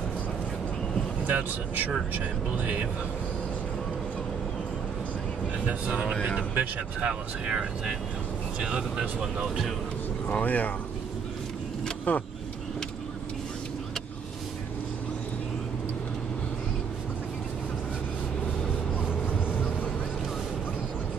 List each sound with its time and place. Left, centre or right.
1.2 s speech: right
5.7 s speech: right
6.5 s speech: right
7.1 s speech: right
10.4 s speech: left
12.1 s speech: left